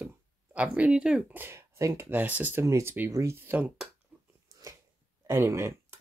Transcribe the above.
I really do. I think their system needs to be rethunk. Anyway,